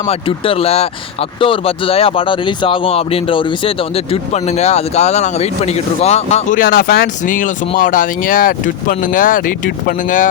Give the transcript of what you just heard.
ட்விட்டரில் அக்டோபர் 10 தாயா படம் ரிலீஸ் ஆகும் அப்படின்ற ஒரு விஷயத்தை வந்து ட்வீட் பண்ணுங்க. அதுக்காக தான் நாங்கள் வெயிட் பண்ணிக்கிட்டு இருக்கோம். சூர்யானா ஃபேன்ஸ் நீங்களும் சும்மா விடாதீங்க, ட்வீட் பண்ணுங்க, ரீட்வீட் பண்ணுங்க.